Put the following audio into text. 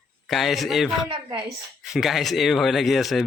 গাইছ, এই ভয় লাগি আছে।